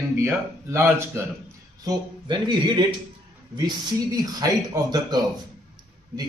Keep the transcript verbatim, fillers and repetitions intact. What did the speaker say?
Be a large curve. So when we read it, we see the height of the curve. The